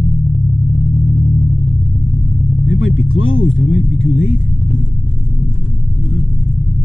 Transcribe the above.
It might be closed. I might be too late.